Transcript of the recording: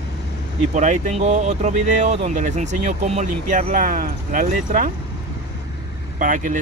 Y por ahí tengo otro video donde les enseño cómo limpiar la letra para que les